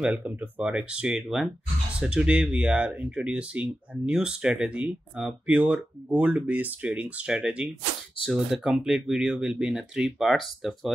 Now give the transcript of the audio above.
Welcome to Forex TradeOne. So today we are introducing a new strategy, a pure gold based trading strategy. So the complete video will be in a three parts. The first